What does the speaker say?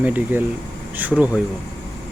Medical শুরু হইব।